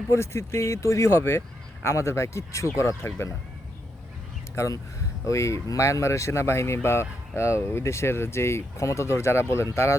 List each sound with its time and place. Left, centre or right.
0.1 s speech: left
4.5 s speech: left